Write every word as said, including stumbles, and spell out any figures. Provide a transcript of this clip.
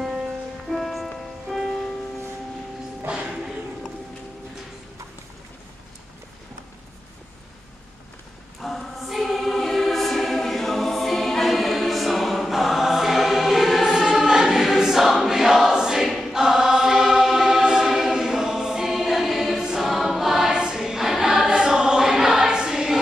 Sing, sing a new song, sing a new song we all sing. Sing a new song, why sing another song, and I sing.